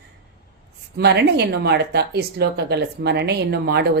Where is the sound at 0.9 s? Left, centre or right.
Right.